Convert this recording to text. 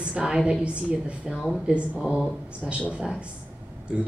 Sky that you see in the film is all special effects. 그리고.